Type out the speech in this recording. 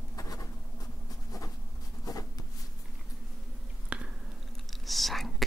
Sanctus.